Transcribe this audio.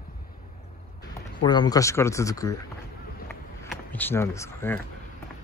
これが昔から続く道なんですかね。